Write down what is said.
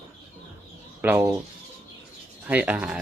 เรา ให้อาหาร